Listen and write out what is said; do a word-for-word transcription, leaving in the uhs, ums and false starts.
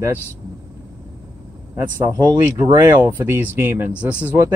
That's, that's the holy grail for these demons. This is what they